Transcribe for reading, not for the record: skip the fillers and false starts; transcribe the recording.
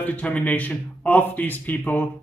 Determination of these people.